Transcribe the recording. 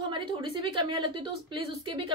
हमारी थोड़ी सी भी कमियां लगती है तो प्लीज उसके भी।